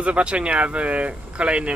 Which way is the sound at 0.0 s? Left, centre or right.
Right.